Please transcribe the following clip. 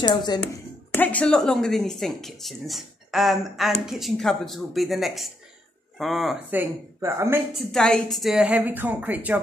Shelves in. Takes a lot longer than you think, kitchens. And kitchen cupboards will be the next thing. But I meant today to do a heavy concrete job.